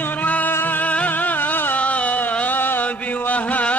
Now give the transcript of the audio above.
وها.